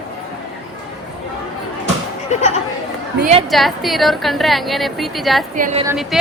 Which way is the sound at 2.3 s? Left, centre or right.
Left.